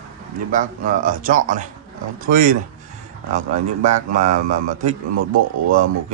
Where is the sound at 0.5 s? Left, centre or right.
Right.